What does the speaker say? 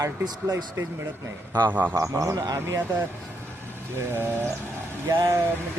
आर्टिस्टला stage मिळत नाही. हा हा हा हा म्हणून आम्ही आता या म्हणजे.